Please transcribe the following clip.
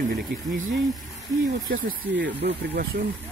Великих князей. И вот, в частности, был приглашен.